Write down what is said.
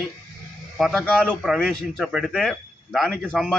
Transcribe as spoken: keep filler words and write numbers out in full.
పథకాలు ప్రవేశించబెడితే దానికి సంబంధించి.